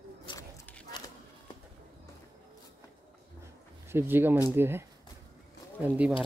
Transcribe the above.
शिव जी का मंदिर है, नंदी महाराज।